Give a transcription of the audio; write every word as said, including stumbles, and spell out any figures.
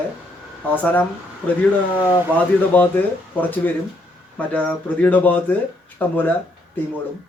അവസാനം പ്രതിയുടെ വാദിയുടെ ഭാഗത്ത് കുറച്ച് പേരും മറ്റേ പ്രതിയുടെ ഭാഗത്ത് ഇഷ്ടംപോലെ ടീമുകളും.